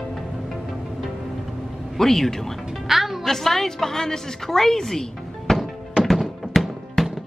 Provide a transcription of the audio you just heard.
What are you doing? The science behind this is crazy.